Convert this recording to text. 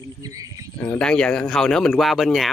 Đang giờ hồi nữa mình qua bên nhà.